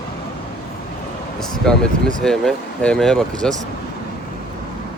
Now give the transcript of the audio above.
İstikametimiz HM. HM'ye bakacağız.